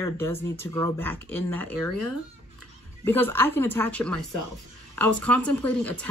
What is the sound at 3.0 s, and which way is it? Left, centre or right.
Speech, centre.